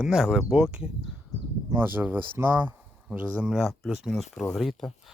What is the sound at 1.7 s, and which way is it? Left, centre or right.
Speech, right.